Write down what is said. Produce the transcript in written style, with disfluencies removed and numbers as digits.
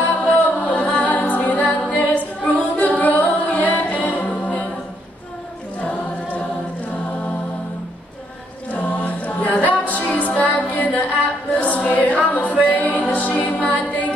Reminds me that there's room to grow, yeah. Now that she's back in the atmosphere, I'm afraid that she might think.